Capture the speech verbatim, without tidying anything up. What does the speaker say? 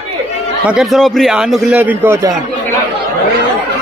Makan strawberry anu gela bingko ca.